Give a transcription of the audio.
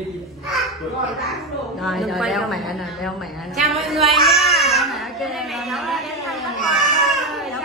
Rồi, rồi đeo mẹ nè, đeo mẹ nè. Chào mọi người nha. Mẹ kia.